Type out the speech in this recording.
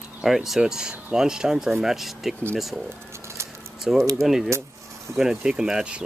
Alright, so it's launch time for a matchstick missile. So what we're going to do, we're going to take a match.